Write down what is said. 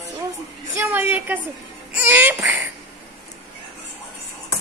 Сосын сен Америкасы.